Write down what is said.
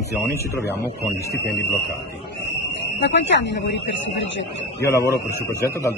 Ci troviamo con gli stipendi bloccati. Da quanti anni lavori per Superjet? Io lavoro per Superjet dal